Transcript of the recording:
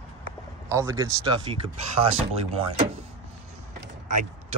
All the good stuff you could possibly want. I